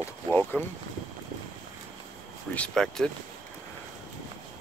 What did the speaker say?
Welcome, respected.